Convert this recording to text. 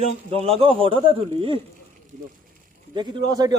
দম লাগো, ফটোতে তুলি। দেখি তুই সাইডে।